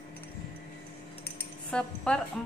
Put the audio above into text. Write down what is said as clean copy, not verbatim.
1/4.